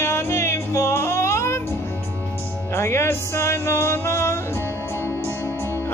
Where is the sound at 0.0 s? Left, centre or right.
Left.